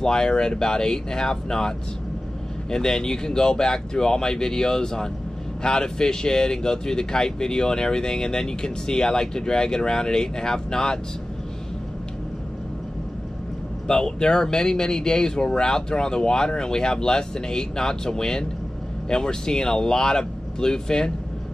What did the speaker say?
Flyer at about 8.5 knots. And then you can go back through all my videos on how to fish it and go through the kite video and everything. And then you can see I like to drag it around at 8.5 knots. But there are many, many days where we're out there on the water and we have less than 8 knots of wind and we're seeing a lot of bluefin.